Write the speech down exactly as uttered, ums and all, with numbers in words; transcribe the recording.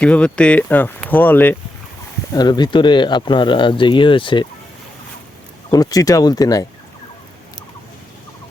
কীভাবে তে ফলে আর ভিতরে আপনার যে ইয়ে হয়েছে, কোনো চিটা বলতে নাই।